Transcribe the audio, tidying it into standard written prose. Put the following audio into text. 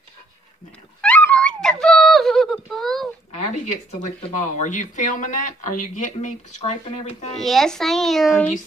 Now. I like the bowl. Abby gets to lick the bowl. Are you filming it? Are you getting me scraping everything? Yes, I am. Are you